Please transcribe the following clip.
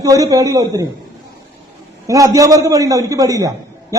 ഒരു പേടിയില്ല ഒരുത്തരും. നിങ്ങൾ അധ്യാപകർക്ക് പേടിയുണ്ടാവും, എനിക്ക് പേടിയില്ല.